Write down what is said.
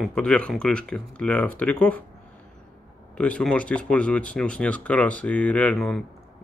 Под верхом крышки для вторяков. То есть вы можете использовать снюс несколько раз, и реально он